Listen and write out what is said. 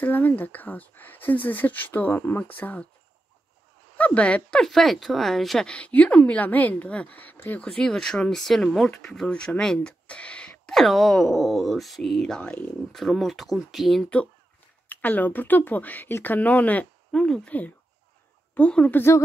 Martellamente a caso, senza esercito maxato. Vabbè, perfetto, cioè, io non mi lamento, perché così faccio la missione molto più velocemente. Però, sì, dai, sono molto contento. Allora, purtroppo il cannone... Non è vero. Buono, pensavo che